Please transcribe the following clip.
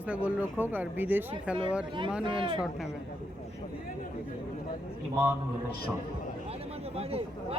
গোলরক্ষক আর বিদেশি খেলোয়াড় ইমানুয়েল শট নেবে। ইমানুয়েলের শট।